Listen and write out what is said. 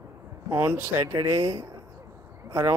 On Saturday around.